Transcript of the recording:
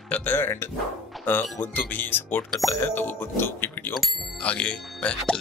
जाता है and Ubuntu भी सपोर्ट करता है। तो उबुंटू की वीडियो आगे मैं।